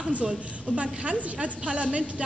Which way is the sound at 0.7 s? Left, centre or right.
Right.